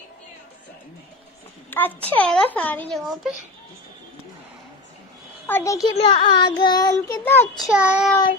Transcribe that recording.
अच्छा है ना सारी जगहों पे। और देखिए मेरा आंगन कितना अच्छा है। और।